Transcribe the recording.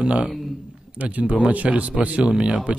Один брамачари спросил меня,